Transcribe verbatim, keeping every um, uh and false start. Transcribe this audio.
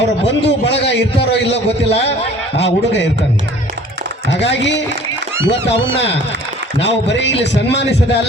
ಅವರ ಬಂಧು ಬಳಗ ಇರ್ತಾರೋ ಇಲ್ಲೋ ಗೊತ್ತಿಲ್ಲ, ಆ ಹುಡುಗ ಇರ್ತಾನೆ. ಹಾಗಾಗಿ ಇವತ್ತು ಅವನ್ನ ನಾವು ಬರೀ ಇಲ್ಲಿ ಸನ್ಮಾನಿಸದ ಅಲ್ಲ.